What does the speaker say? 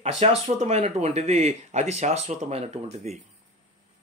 అశాశ్వతమైనటువంటిది, అది శాశ్వతమైనటువంటిది.